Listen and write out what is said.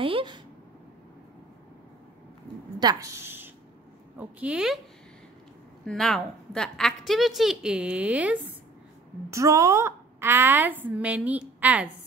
Dash. Okay. Now the activity is draw as many as.